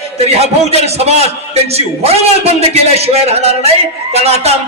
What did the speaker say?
तरी हा बहुजन समाज त्यांची वळवळ बंद केल्याशिवाय राहणार नाही. कारण आता.